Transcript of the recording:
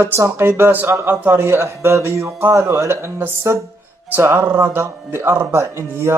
التنقيبات الأثرية أحبابي يقال على أن السد تعرض لأربع انهيارات.